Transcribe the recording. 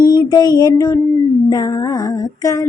దయనున్న.